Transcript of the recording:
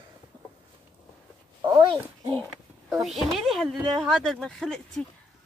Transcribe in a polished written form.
اوي. طب قيمي لي هذا من خلقتي.